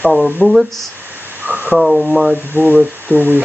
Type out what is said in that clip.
Our bullets. How much bullets do we